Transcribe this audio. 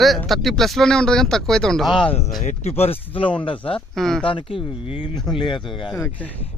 30+ లోనే ఉంటుంది కానీ తక్కువ అయితే ఉండదు. ఎట్టి పరిస్థితుల్లో ఉండదు సార్, ఉండటానికి వీలు లేదు. ఓకే.